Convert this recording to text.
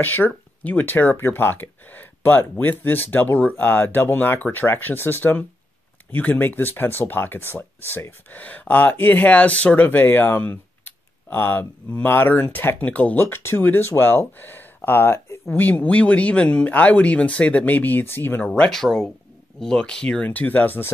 Shirt, you would tear up your pocket. But with this double knock retraction system, you can make this pencil pocket safe. It has sort of a modern technical look to it as well. I would even say that maybe it's even a retro look here in 2017.